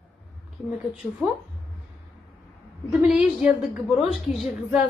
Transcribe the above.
كما كتشوفوا. دمليج ديال دق بروش كيجي غزال.